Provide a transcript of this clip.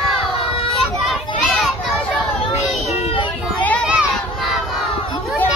C'est la fête aujourd'hui.